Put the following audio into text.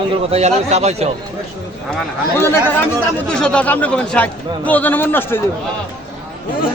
কথা আমি 210, আপনি করবেন 60, দুজনের মন নষ্ট হয়ে যাবে।